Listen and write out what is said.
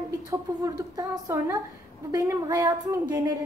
Bir topu vurduktan sonra bu benim hayatımın geneli.